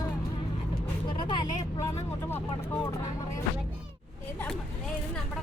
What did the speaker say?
ഇവരുടെ തല എപ്പോഴാണ് അങ്ങോട്ട് പപ്പടക്കം ഓടണമെന്ന് അറിയാൻ. ഇത് നമ്മുടെ.